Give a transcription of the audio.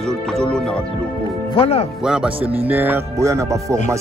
Tozolonaka biloko. Voilà. Boya na baséminaire, boya na baformation.